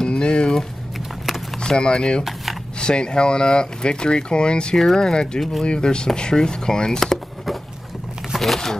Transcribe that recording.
New, semi-new St. Helena victory coins here, and I do believe there's some truth coins. Those were